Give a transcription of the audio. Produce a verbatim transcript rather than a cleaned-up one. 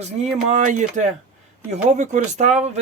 Знімаєте. Його використав.